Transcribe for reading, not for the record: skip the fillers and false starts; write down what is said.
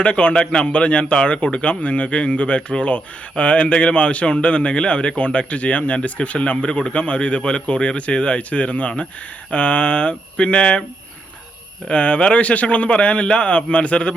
അവരുടെ contact number ഞാൻ താഴെ കൊടുക്കാം. നിങ്ങൾക്ക് ഇൻക്യുബേറ്ററുകളോ എന്തെങ്കിലും ആവശ്യമുണ്ടെന്നുണ്ടെങ്കിൽ അവരെ കോൺടാക്റ്റ് ചെയ്യാം. ഞാൻ ഡിസ്ക്രിപ്ഷനിൽ നമ്പർ കൊടുക്കാം. അവർ ഇതേപോലെ കൊറിയർ ചെയ്ത് അയച്ചു തരുന്നതാണ്. പിന്നെ വേറെ വിശേഷങ്ങളൊന്നും പറയാനില്ല. മത്സരത്തിൽ.